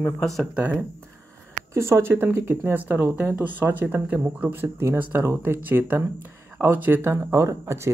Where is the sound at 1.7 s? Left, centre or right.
Right.